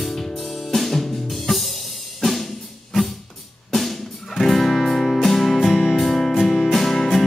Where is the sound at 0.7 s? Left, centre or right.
Centre.